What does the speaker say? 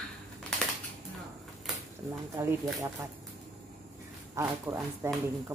Senang kali dia dapat Al-Quran standing.